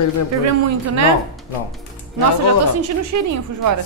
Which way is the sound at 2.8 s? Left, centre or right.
Right.